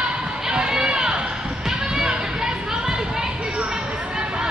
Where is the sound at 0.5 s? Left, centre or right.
Centre.